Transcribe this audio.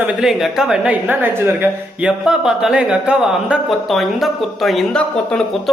சமயத்துல எங்க அக்காவை என்ன என்ன நினைச்சுன்னு இருக்க, எப்ப பார்த்தாலும் எங்க அக்காவை அந்த கொத்தம் இந்த கொத்தம் இந்த கொத்தம்னு கொத்த.